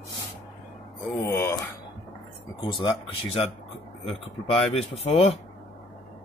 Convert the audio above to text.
Oh, of course of that, because she's had a couple of babies before.